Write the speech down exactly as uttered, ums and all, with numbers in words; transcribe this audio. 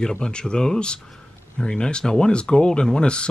Get a bunch of those. Very nice. Now one is gold and one is silver.